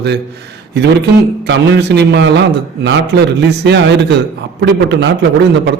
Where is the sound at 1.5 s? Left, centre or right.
Right.